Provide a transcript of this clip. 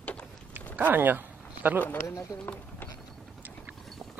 Makanya. Ntar lu. Kendorin aja dulu.